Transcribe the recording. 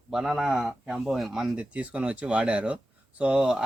Banana combo మనది తీసుకొని వచ్చి వాడారు. సో.